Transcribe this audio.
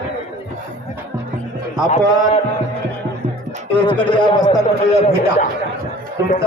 आपण स्टेजकडे या वस्ताद मंडळीला भेटा. तुमचा.